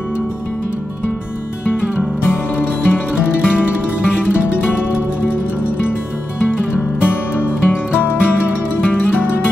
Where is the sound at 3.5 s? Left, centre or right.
Centre.